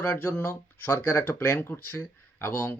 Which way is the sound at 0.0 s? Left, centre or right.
Left.